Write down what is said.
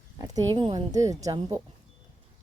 அடுத்து இவங்க வந்து ஜம்போ.